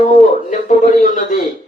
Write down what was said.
నింపబడి ఉన్నది.